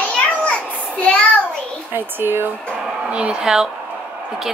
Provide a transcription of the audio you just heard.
You look silly. I do. You need help. Get